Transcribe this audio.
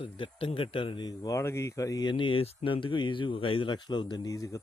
దిట్టం కట్టారండి. గోడకి ఇవన్నీ వేసినందుకు ఈజీ ఒక 5 లక్షలు అవుతుందండి ఈజీగా.